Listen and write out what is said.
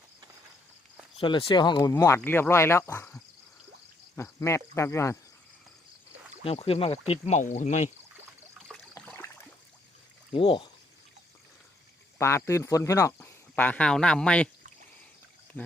โซลาร์เซลล์ห้องก็หมอดเรียบร้อยแล้ว อ่ะแมบแมบอยู่หั่น ยามคืนมาก็ติดเหมาเห็นไหม โอ้ ปลาตื่นฝนพี่น้องปลาหาวน้ำไหม